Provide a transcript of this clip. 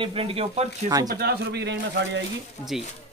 Print के ऊपर 650 रुपए की रेंज में साड़ी आएगी। जी।